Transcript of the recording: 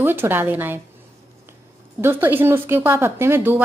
हुए छुड़ा देना है। दोस्तों, इस नुस्खे को आप हफ्ते में 2 बार।